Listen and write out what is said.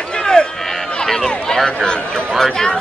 And Caleb Barger.